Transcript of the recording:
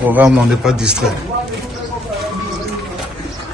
Programme, on n'est pas distrait.